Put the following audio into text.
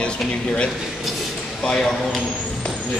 Is when you hear it by our own.